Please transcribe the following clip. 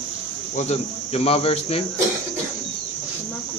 What's your mother's name?